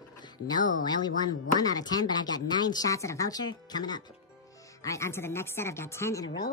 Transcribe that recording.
No, I only won 1 out of 10, but I've got 9 shots at a voucher coming up. All right, on to the next set. I've got 10 in a row.